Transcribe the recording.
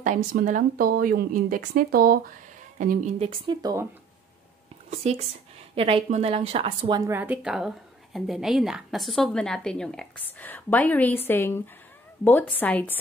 Times mo na lang to, yung index nito, and yung index nito, 6. I-write mo na lang siya as 1 radical. And then, ayun na, nasusolve na natin yung x. By raising both sides.